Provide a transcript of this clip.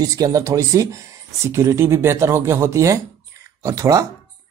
के अंदर थोड़ी सी सिक्योरिटी भी बेहतर होती है और थोड़ा।